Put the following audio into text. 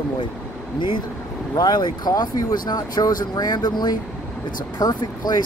Neither Reily Coffee was not chosen randomly. It's a perfect place.